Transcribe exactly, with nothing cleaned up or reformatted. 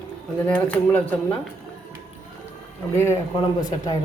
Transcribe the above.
கொஞ்சம் நேரம் சிம்மில் வச்சோம்னா அப்படியே குழம்பு செட் ஆகிடும்.